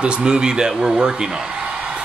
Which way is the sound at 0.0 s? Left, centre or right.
Right.